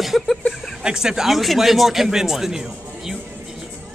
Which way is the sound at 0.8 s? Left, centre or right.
Centre.